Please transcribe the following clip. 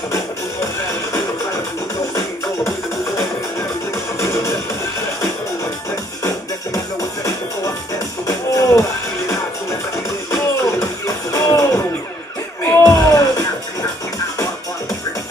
Oh. Oh. Oh. Oh.